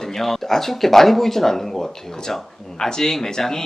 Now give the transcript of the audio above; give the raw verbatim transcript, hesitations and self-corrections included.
아직 그렇게 많이 보이진 않는 것 같아요. 그죠? 음. 아직 매장이.